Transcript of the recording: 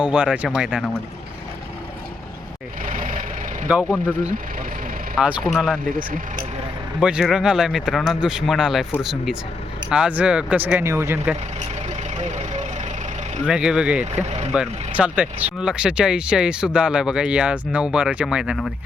9-12च्या मैदानामध्ये. गाव कोणतं तुझं? आज कुणाला आणले? कसं काय? बजरंग आलाय मित्रांनो, दुश्मन आलाय फुरसुंगीचा. आज कसं काय नियोजन काय? वेगळे वेगळे आहेत का? बरं, चालतंय. लक्ष 40-40 सुद्धा आलाय बघा या 9-12च्या मैदानामध्ये.